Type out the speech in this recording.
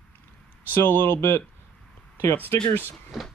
Sill a little bit, take off the stickers.